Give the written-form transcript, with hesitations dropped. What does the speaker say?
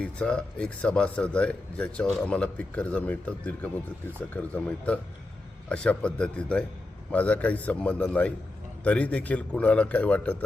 चा एक सभासद आहे, ज्याच्यावर आम्हाला पीक कर्ज मिळतं, दीर्घमुदतीचं कर्ज मिळतं, अशा पद्धतीनं आहे. माझा काही संबंध नाही. तरी देखील कुणाला काही वाटत.